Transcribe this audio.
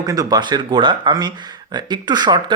কিন্তু বাঁশের গোড়া। আমি একটু শর্টকাট।